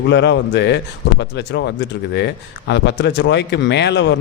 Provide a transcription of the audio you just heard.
ரெகுலராக வந்து ஒரு 10 லட்ச ரூபா வந்துட்டு இருக்குது. அந்த 10 லட்ச ரூபாய்க்கு மேலே.